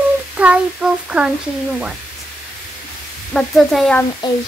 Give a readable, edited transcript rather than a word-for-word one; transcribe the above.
type of country you want. But today I'm Asian.